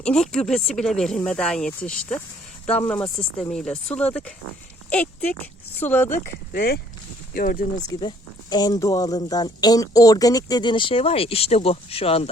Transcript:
İnek gübresi bile verilmeden yetişti. Damlama sistemiyle suladık, ektik, suladık ve gördüğünüz gibi en doğalından, en organik dediğiniz şey var ya, işte bu şu anda.